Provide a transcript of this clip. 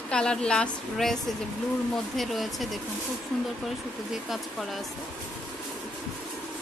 Colour last dress, এই যে ব্লুর মধ্যে রয়েছে, দেখুন খুব সুন্দর করে সুতো দিয়ে কাজ করা আছে।